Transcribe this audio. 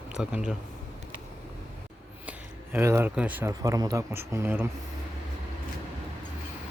Takınca. Evet arkadaşlar, farımı takmış bulunuyorum.